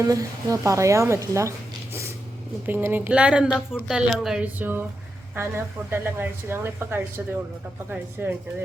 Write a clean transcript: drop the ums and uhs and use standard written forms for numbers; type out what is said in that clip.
പറയാൻ പറ്റില്ല. അപ്പം ഇങ്ങനെ എല്ലാവരും എന്താ ഫുഡെല്ലാം കഴിച്ചു? ഞാൻ ഫുഡെല്ലാം കഴിച്ചു. ഞങ്ങളിപ്പോൾ കഴിച്ചതേ ഉള്ളൂ കേട്ടോ. അപ്പോൾ കഴിച്ചു കഴിഞ്ഞതേ.